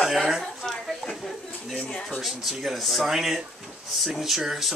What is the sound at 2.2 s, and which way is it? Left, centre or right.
Speech, centre.